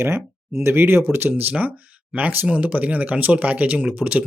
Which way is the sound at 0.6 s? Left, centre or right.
Right.